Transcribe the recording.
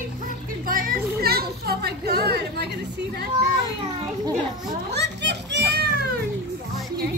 Pumpkin by herself. Oh my God, am I gonna see that day? Look at you!